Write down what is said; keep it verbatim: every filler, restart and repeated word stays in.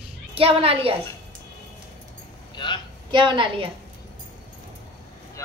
क्या बना लिया आज? क्या क्या बना लिया?